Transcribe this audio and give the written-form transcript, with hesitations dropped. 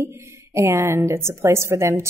And it's a place for them